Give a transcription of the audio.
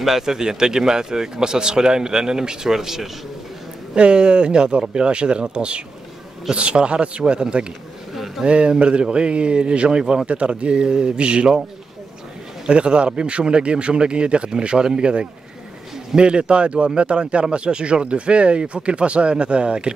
Ma tadyant-agi, ma tessexlaɛ imdanen, amek tettwaliḍ kečč? Ad ten-yehdu Rebbi, lɣaci ad rren attention. Ur tessefraḥ ara teswiɛt am tagi. Mer d lebɣi, les gens ils vont être vigilants. Ad ixdeɛ Rebbi imcumen-agi, imcumen-agi i d-ixeddmen lecɣal am wigad-agi. Mais l'État doit mettre un terme à ce genre de fait, il faut qu'il fasse quelque